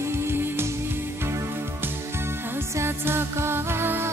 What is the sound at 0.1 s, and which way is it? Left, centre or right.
Music, right.